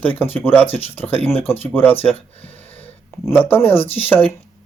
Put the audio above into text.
W tej konfiguracji, czy w trochę innych konfiguracjach. Natomiast dzisiaj